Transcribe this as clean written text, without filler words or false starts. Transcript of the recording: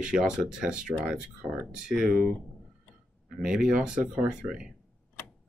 She also test drives car 2, maybe also car 3.